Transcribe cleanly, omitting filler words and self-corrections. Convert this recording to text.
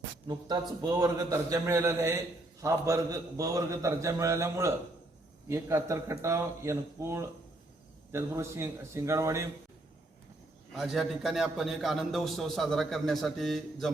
नुकताच ब वर्ग दर्जा मिळालेला आहे. हा ब वर्ग दर्जा मिळाल्यामुळं एक कातरखटाव, एनकुळ, त्याचबरोबर शिंगाडवाडी. आज या ठिकाणी आपण एक आनंद उत्सव साजरा करण्यासाठी.